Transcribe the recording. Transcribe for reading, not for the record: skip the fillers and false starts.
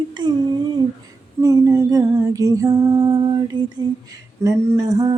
ನಿನಗಾಗಿ ಹಾಡಿದೆ ನನ್ನ.